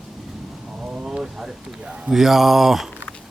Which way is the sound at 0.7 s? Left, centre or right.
Centre.